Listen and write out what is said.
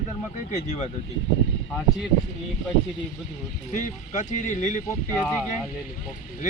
ખેતરમાં કઈ કઈ જીવાત હતી? આ ચિપ્સ ની કચરી બધું હતું. સીપ, કચીરી, લીલી પોપટી હતી કે? હા, લીલી પોપટી.